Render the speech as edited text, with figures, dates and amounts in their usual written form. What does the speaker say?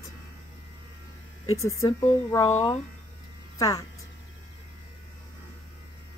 It's a simple, raw fact.